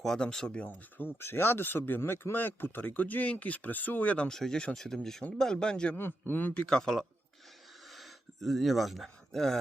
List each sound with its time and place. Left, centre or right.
0.0 s speech: centre
0.6 s speech: left
2.8 s speech: left
4.3 s speech: centre
6.0 s speech: left
6.7 s speech: centre